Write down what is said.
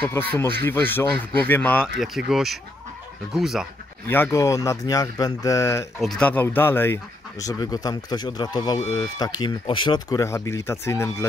Po prostu możliwość, że on w głowie ma jakiegoś guza. Ja go na dniach będę oddawał dalej, żeby go tam ktoś odratował w takim ośrodku rehabilitacyjnym dla